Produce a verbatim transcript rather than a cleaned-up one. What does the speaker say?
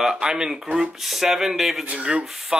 Uh, I'm in group seven, David's in group five.